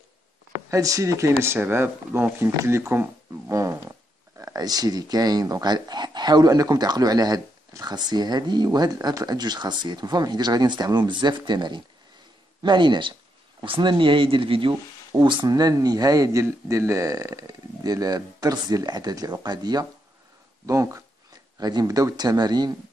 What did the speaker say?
هادشي اللي كاين الشباب. donc يمكن لكم، bon، هادشي اللي كاين. donc حاولوا انكم تعقلوا على هاد الخاصية هادي وهاد جوج خاصيات، مفهوم؟ حيتاش غادي نستعملوهم بزاف في التمارين. ما عليناش، وصلنا للنهاية ديال الفيديو ووصلنا للنهاية ديال الدرس ديال الاعداد العقدية. donc غادي نبداو التمارين.